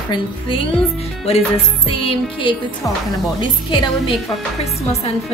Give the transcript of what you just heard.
Different things, but it's the same cake we're talking about. This cake that we make for Christmas and for